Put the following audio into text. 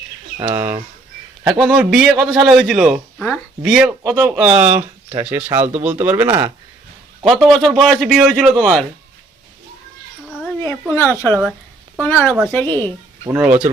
ঠাকুমা, তোমার বিয়ে কত সালে হয়েছিল? হ্যাঁ? বিয়ে কত, সে সাল তো বলতে পারবে না। কত বছর বয়সে বিয়ে হয়েছিল তোমার? ওই 15-16, 15 বছরই। 15 বছর।